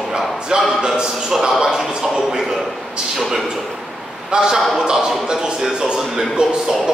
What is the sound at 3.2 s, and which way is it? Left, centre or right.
Speech, centre.